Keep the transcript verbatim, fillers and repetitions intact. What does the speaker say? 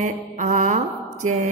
A, C.